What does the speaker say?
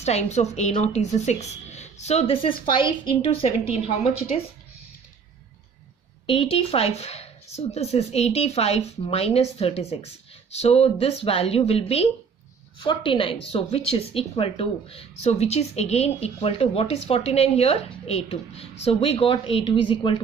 Times of A0 is 6. So this is 5 into 17. How much it is? 85. So this is 85 minus 36. So this value will be 49. So which is equal to, so which is again equal to, what is 49 here? A2. So we got A2 is equal to